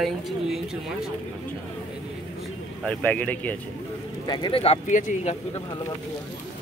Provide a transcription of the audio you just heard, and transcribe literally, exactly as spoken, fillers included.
ইঞ্চি দুই ইঞ্চির মাছ। আচ্ছা, আর প্যাকেটে কি আছে? প্যাকেটে গাপ্পি আছে, এই গাপ্পিটা ভালো গাপ্পি আছে।